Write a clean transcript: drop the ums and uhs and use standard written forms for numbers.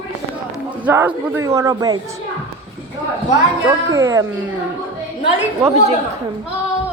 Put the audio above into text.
Зараз буду його робити. Поки Лобзик.